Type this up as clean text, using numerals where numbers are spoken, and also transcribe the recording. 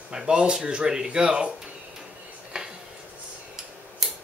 My ball screw's ready to go.